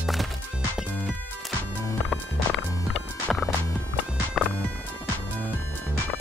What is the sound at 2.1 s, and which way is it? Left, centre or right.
Music, centre.